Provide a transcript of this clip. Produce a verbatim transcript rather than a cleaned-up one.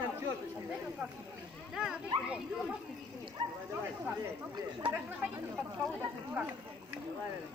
Да, Даже находиться под скалой даже как.